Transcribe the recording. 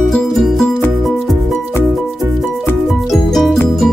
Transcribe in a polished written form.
(no speech)